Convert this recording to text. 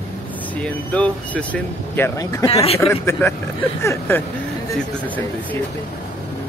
160, que arranca la carretera. 167.